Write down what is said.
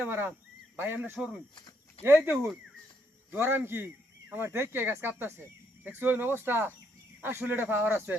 মারাম ভাই, আমরা সরুন। এই দেখুন ধরাম কি আমার দেখে গাছ কাঁপতাছে, দেখছো অবস্থা? আসলে এটা পাওয়ার আছে।